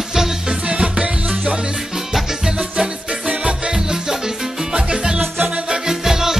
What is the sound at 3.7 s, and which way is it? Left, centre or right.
Music, centre.